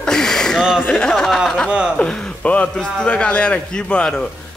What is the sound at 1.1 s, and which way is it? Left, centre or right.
Speech, centre.